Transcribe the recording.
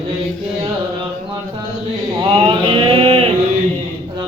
ইলাইকা ইয়া রাহমাতাল লিল আমিন।